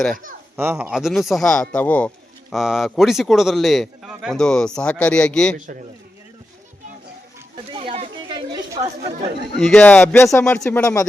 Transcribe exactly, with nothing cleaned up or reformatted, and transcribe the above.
ಹಾಂ, ಅದನ್ನು ಸಹ ತಾವು ಆ, ಕೊಡಿಸಿಕೊಡೋದ್ರಲ್ಲಿ ಒಂದು ಸಹಕಾರಿಯಾಗಿ ಈಗ ಅಭ್ಯಾಸ ಮಾಡಿಸಿ ಮೇಡಮ್. ಅದು.